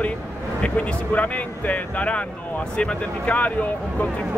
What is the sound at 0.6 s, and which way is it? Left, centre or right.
Speech, left.